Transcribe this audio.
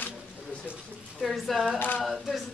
There's